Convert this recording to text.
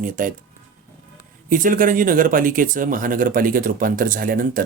येत आहेत. इचलकरंजी नगरपालिकेचं महानगरपालिकेत रूपांतर झाल्यानंतर.